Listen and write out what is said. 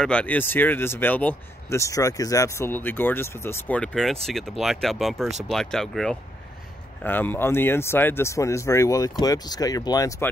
About is here, it is available. This truck is absolutely gorgeous with a sport appearance. You get the blacked out bumpers, a blacked out grille. On the inside, this one is very well equipped. It's got your blind spot.